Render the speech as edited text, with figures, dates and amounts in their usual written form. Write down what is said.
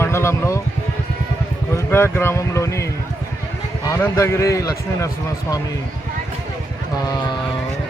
మండలంలో కొల్పాక్ గ్రామంలోని ఆనందగిరి లక్ష్మీ నరసింహస్వామి.